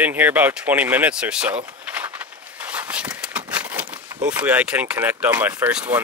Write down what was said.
Been here about 20 minutes or so. Hopefully I can connect on my first one.